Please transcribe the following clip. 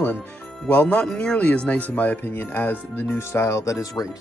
And while not nearly as nice in my opinion as the new style that is right